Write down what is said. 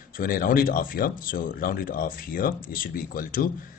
So when I round it off here, so round it off here, it should be equal to